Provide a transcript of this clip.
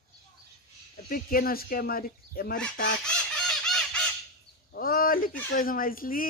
É pequeno, acho que é maritaca. Olha que coisa mais linda.